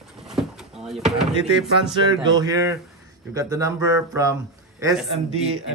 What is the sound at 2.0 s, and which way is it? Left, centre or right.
Speech, centre.